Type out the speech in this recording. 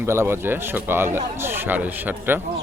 বেলা বাজে সকাল 7:30।